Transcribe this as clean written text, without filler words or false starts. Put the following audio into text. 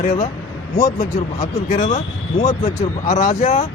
ಅದ 30 ಲಕ್ಷ ರೂಪಾಯಿ ಹಾಕೋದು ಕರೆ ಅದ 30 ಲಕ್ಷ ರೂಪಾಯಿ. ಆ ರಾಜ.